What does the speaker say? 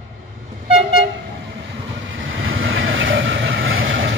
(no speech)